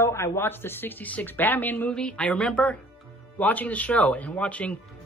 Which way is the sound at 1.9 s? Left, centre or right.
Centre.